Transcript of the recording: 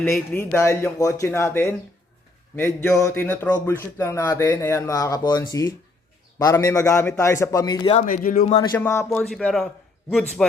Lately dahil yung kotse natin, medyo tinotroubleshoot lang natin. Ayan mga kaponsi. Para may magamit tayo sa pamilya. Medyo luma na siya mga kaponsi pero goods pa.